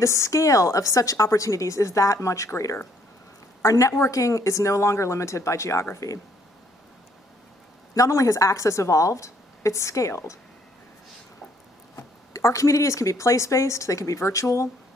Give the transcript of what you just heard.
The scale of such opportunities is that much greater. Our networking is no longer limited by geography. Not only has access evolved, it's scaled. Our communities can be place-based, they can be virtual.